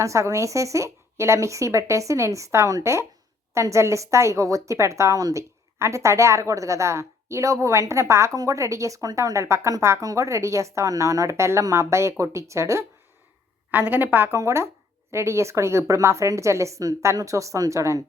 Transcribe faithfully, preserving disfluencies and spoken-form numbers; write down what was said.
సగం వేసేసి ఇలా మిక్సీ పెట్టేసి నేను ఇస్తూ ఉంటే తను జల్లిస్తా ఇగో ఒత్తి పెడతా ఉంది. అంటే తడి ఆరకూడదు కదా. ఈలోపు వెంటనే పాకం కూడా రెడీ చేసుకుంటూ ఉండాలి. పక్కన పాకం కూడా రెడీ చేస్తూ ఉన్నాం అన్నమాట. బెల్లం మా అబ్బాయే కొట్టించాడు, అందుకని పాకం కూడా రెడీ చేసుకొని ఇప్పుడు మా ఫ్రెండ్ జల్లిస్తుంది, తను చూస్తుంది చూడండి.